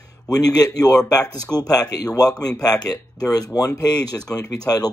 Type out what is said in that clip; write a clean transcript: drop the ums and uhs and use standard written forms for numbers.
When you get your back to school packet, your welcoming packet, there is one page that's going to be titled